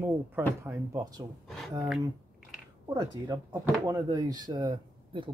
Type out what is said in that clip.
Small propane bottle. What I did, I bought one of these little